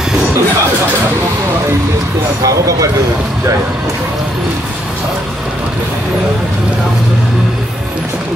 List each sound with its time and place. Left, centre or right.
2.4 s speech: right